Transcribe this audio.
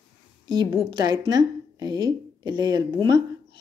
ايبو بتاعتنا اهي اللي هي البومة.